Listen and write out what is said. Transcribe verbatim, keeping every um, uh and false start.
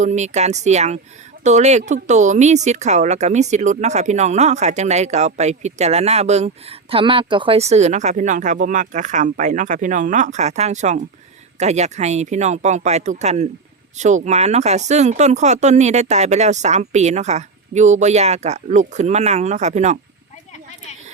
มีการเสี่ยงตัวเลขทุกตัวมีสิทธิ์เข้าแล้วก็มีสิทธิ์หลุดเนาะค่ะพี่น้องเนาะค่ะจังใดก็เอาไปพิจารณาเบิ่งถ้ามากก็ค่อยซื้อเนาะค่ะพี่น้องถ้าบ่มักก็ข้ามไปเนาะค่ะพี่น้องเนาะค่ะทางช่อง ก็อยากให้พี่น้องป้องไปทุกท่านโชคมาเนาะค่ะ ซึ่งต้นข้อต้นนี้ได้ตายไปแล้วสามปีเนาะค่ะ อยู่บ่ยากะลุกขึ้นมานั่งเนาะค่ะพี่น้อง